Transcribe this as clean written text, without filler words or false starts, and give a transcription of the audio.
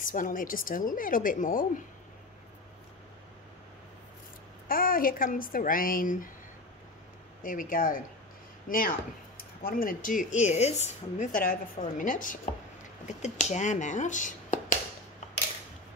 This one will need just a little bit more. Ah, here comes the rain. There we go. Now, what I'm going to do is I'll move that over for a minute. I'll get the jam out.